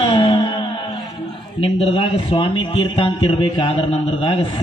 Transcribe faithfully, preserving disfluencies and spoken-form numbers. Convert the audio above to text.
ನಿಂದ್ರದಾಗ ಸ್ವಾಮಿ ತೀರ್ಥ ಅಂತ ಇರ್ಬೇಕಾದ್ರ ನಂದ್ರದಾಗ.